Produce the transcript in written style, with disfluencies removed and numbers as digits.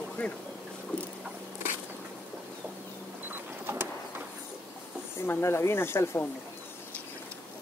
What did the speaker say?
Y mandala bien allá al fondo.